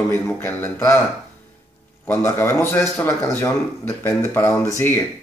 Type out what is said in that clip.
Lo mismo que en la entrada. Cuando acabemos esto, la canción depende para dónde sigue.